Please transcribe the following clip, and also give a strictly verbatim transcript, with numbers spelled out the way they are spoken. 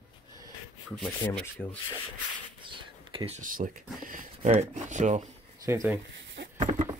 Improve my camera skills. This case is slick. Alright, so same thing.